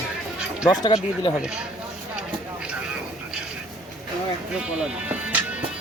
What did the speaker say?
10 টাকা দিয়ে দিলে হবে। 1 কিলো কলা।